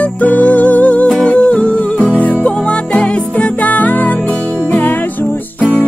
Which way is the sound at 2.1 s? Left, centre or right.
Left.